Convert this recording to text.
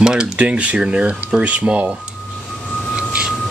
Minor dings here and there, very small.